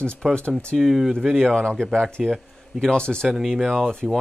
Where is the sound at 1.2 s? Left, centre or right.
Centre.